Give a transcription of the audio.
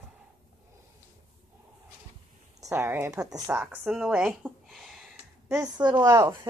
Sorry, I put the socks in the way. This little outfit.